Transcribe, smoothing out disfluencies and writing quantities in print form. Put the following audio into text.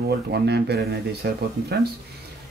Volt 1 ampere అనేది సరిపోతుంది friends.